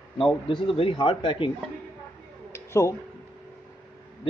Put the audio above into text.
Now this is a very hard packing, so